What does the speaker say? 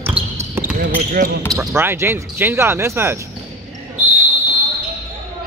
Dribble, dribble. Brian James got a mismatch.